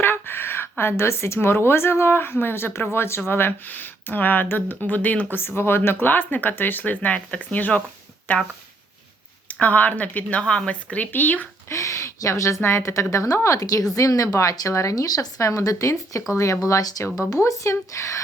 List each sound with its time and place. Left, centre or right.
0.0 s a woman's voice: left
5.3 s speech: left
9.5 s speech: left
11.7 s a woman's voice: left